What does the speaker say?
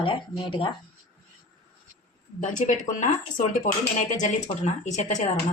నీట్గా. దంచి పెట్టుకున్న సొంటి పొడి నేనైతే జల్లించుకుంటున్నా. ఈ చెత్త చెదారం.